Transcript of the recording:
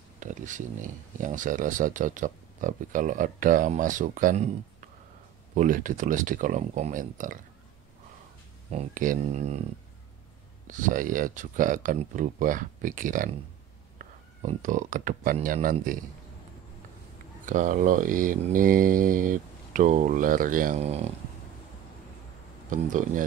Dari sini yang saya rasa cocok, tapi kalau ada masukan boleh ditulis di kolom komentar. Mungkin saya juga akan berubah pikiran untuk kedepannya nanti. Kalau ini dolar yang bentuknya